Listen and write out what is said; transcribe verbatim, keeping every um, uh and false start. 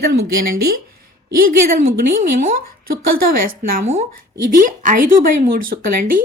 గీతల ముగ్గేనండి. ఈ గీతల ముగ్గుని మేము చుక్కలతో వేస్తున్నాము. ఇది ఐదు బై మూడు చుక్కలండి.